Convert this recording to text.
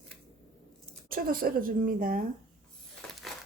고추도 썰어줍니다.